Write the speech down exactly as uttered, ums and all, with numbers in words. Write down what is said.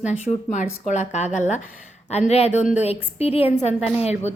Shoot ಮಾಡಿಸ್ಕೊಳಕ್ಕಾಗಲ್ಲ. ಅಂದರೆ ಅದೊಂದು experience ಅಂತಲೇ ಹೇಳ್ಬೋದು.